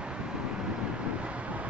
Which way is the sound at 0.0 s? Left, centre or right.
Right.